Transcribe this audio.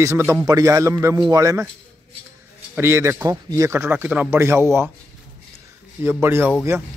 इसमें दम पड़ गया है लंबे मुंह वाले में। और ये देखो ये कटड़ा कितना बढ़िया हुआ, ये बढ़िया हो गया।